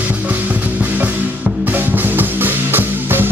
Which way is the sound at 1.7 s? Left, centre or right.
Right.